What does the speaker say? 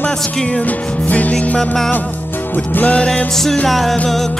My skin, filling my mouth with blood and saliva.